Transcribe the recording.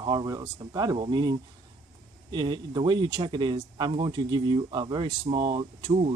Hardware is compatible, meaning the way you check it is, I'm going to give you a very small tool.